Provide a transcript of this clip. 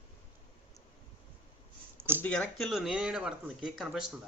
కొద్దిగా వెనక్కి వెళ్ళు, నేనే పడుతుంది, కేక్ కనిపిస్తుందా?